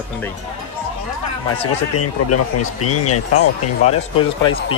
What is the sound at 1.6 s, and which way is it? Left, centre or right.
Speech, left.